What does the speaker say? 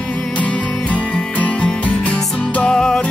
Somebody.